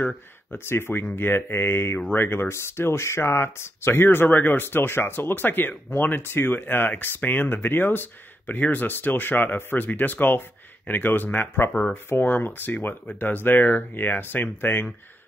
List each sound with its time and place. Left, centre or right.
0.5 s speech: left
11.7 s speech: centre
12.1 s speech: left